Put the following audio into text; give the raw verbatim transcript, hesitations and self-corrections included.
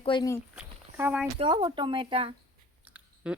કોઈની ખાવા હોય તો આવો ટમેટા.